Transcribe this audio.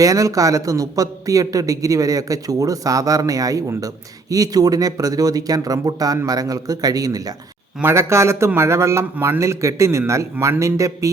വേനൽക്കാലത്ത് 38 ഡിഗ്രി വരെയൊക്കെ ചൂട് സാധാരണയായി ഉണ്ട്. ഈ ചൂടിനെ പ്രതിരോധിക്കാൻ റംബുട്ടാൻ മരങ്ങൾക്ക് കഴിയുന്നില്ല. മഴക്കാലത്ത് മഴവെള്ളം മണ്ണിൽ കെട്ടിനിന്നാൽ മണ്ണിന്റെ